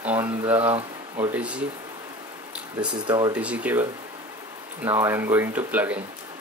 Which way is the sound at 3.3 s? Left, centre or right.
Centre.